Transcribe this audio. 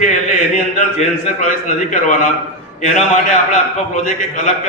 એટલે એની અંદર જેન્ટ્સને પ્રવેશ નથી કરવાના. એના માટે આપણે આખો પ્રોજેક્ટ એક અલગ.